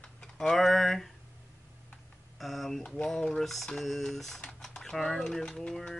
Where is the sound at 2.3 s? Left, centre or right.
Centre.